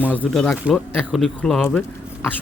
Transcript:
মাছ দুটো রাখলো, এখনই খোলা হবে।